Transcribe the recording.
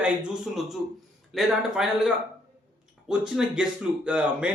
అవి చూస్తుండొచ్చు. లేదా అంటే ఫైనల్గా వచ్చిన గెస్ట్లు మెయిన్.